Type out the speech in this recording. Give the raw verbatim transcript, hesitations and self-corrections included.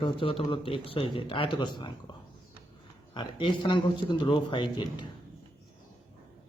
হচ্ছে কত বলতো? X Y Z, আয়তকার স্থানাঙ্ক। আর এই স্থানাঙ্ক হচ্ছে কিন্তু rho phi Z.